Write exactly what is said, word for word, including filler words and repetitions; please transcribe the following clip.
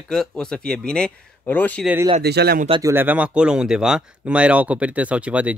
Că o să fie bine. Roșiile lila deja le-am mutat, eu le aveam acolo undeva, nu mai erau acoperite sau ceva de